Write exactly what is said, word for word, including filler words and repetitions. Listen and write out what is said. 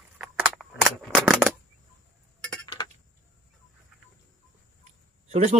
Sudah.